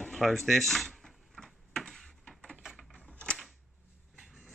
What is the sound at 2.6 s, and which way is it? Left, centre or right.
Typewriter, centre.